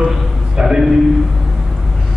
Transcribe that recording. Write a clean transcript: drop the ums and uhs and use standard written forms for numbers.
Challenges.